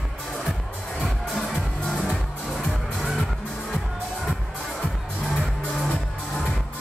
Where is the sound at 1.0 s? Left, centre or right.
Centre.